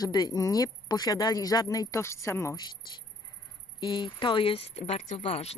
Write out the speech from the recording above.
Żeby nie posiadali żadnej tożsamości. I to jest bardzo ważne.